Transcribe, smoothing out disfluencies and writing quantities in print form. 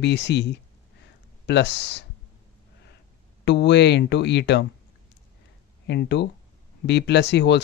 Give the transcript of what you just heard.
B C plus 2a into E term into b plus c whole.